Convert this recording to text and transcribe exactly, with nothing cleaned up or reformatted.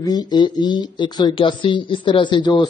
V A E एक सौ इक्यासी, इस तरह से जो।